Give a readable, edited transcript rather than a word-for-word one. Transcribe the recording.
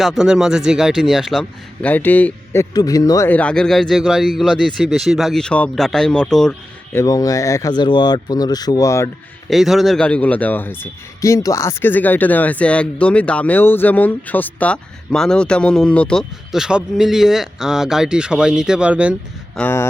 আপনাদের মাঝে যে গাড়িটি নিয়ে আসলাম, গাড়িটি একটু ভিন্ন। এর আগের গাড়ি যে গাড়িগুলো দিয়েছি বেশিরভাগই সব ডাটাই মোটর এবং 1000 ওয়াট, 1500 ওয়াট এই ধরনের গাড়িগুলো দেওয়া হয়েছে। কিন্তু আজকে যে গাড়িটা দেওয়া হয়েছে একদমই দামেও যেমন সস্তা, মানেও তেমন উন্নত। তো সব মিলিয়ে গাড়িটি সবাই নিতে পারবেন।